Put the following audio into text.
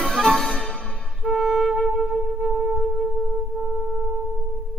(no speech)